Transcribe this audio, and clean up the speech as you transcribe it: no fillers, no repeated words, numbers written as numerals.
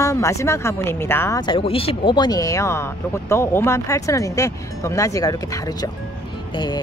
마지막 화분입니다. 자, 요거 25번이에요. 요것도 58,000원인데 높낮이가 이렇게 다르죠. 예.